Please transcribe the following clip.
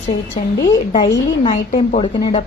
చేయొచ్చండి. Daily night time పడుకునేటప్పుడు.